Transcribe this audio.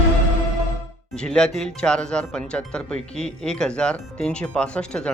जिल्ह्यातील 4075 पैकी 1365 जण.